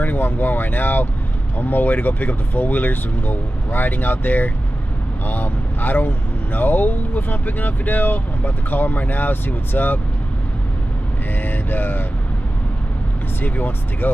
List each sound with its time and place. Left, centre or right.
0.0 s speech: left
11.4 s speech: left
13.4 s speech: left